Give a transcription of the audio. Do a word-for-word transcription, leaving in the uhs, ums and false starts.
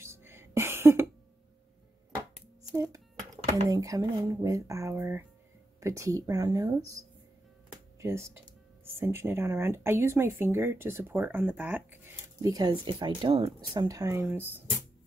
Snip. And then coming in with our petite round nose, just cinching it on around. I use my finger to support on the back because if I don't, sometimes